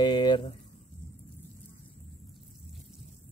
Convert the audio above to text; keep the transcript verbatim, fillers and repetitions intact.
Air.